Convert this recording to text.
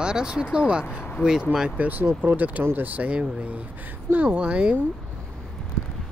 Svetlova with my personal product On the Same Wave. Now I'm